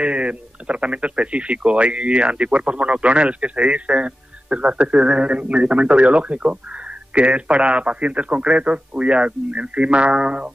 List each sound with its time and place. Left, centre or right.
0.0 s speech: right